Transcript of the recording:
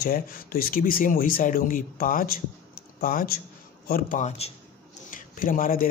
है, तो इसकी भी सेम वही साइड होंगी, 5 5 और 5। फिर हमारा दे